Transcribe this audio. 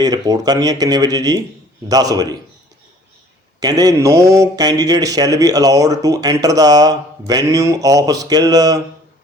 Report کرنی ہے۔ کنے وجے جی؟ 10 وجے۔ کہندے، "No candidate shall be allowed to enter the venue of skill."